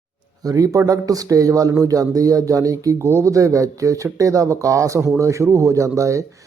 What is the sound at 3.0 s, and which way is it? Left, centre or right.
Speech, right.